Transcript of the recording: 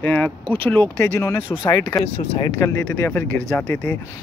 कुछ लोग थे जिन्होंने सुसाइड कर लेते थे या फिर गिर जाते थे।